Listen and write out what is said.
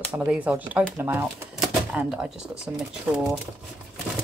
Some of these, I'll just open them out, and I just got some mature.